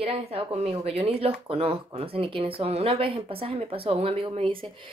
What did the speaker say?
Han estado conmigo, que yo ni los conozco, no sé ni quiénes son. Una vez en pasaje me pasó, un amigo me dice,